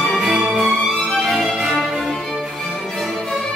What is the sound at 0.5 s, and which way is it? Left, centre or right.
Music, centre.